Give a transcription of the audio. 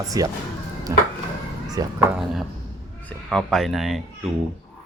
เสียบนะ เสียบก็นะครับ เสียบเข้าไปในรู